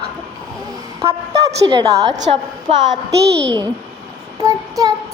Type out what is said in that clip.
பத்தாச்சு இல்லடா, சப்பாத்தி.